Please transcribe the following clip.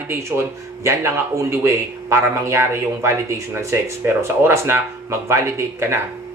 Validation, yan lang ang only way para mangyari yung validation ng sex. Pero sa oras na mag-validate ka na,